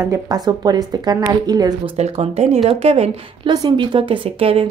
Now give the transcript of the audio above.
De paso por este canal y les gusta el contenido que ven, los invito a que se queden.